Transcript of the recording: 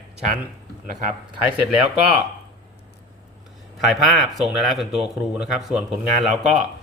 ชั้นนะครับใครเสร็จแล้วก็ ถ่ายภาพส่งในไลน์ส่วนตัวครูนะครับ ส่วนผลงานเราก็